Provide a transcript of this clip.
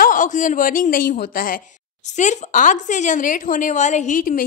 Oxygen burning नहीं होता है। सिर्फ आग से जनरेट होने वाले हीट में।